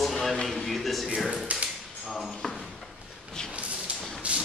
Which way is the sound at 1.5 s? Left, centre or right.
Right.